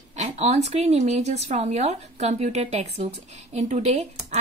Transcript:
And on-screen images from your computer textbooks. In today,